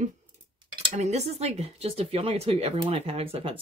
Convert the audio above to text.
I mean, this is like just a few. I'm not gonna tell you everyone I've had because I've had